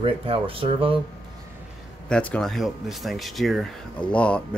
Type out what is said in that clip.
Direct power servo. That's going to help this thing steer a lot.